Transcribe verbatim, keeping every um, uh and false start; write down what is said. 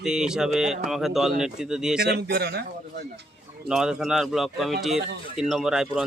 হিসাবে আমাকে দল নেতৃত্ব দিয়েছে। নওদা থানার ব্লক কমিটির তিন নম্বর রায়পুর।